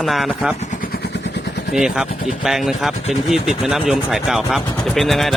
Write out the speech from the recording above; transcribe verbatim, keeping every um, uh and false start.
นานะครับ นี่ครับอีกแปลงหนึงครับ เป็นที่ติดแม่น้ำยมสายเก่าครับ จะเป็นยังไง